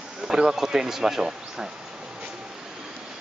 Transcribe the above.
これは固定にしましょう。はい。